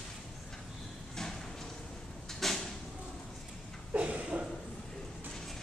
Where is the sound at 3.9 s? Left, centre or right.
Right.